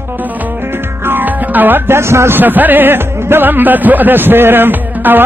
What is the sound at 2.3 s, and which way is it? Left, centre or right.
Speech, right.